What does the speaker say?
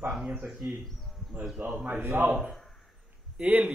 Equipamento aqui mais alto, ele.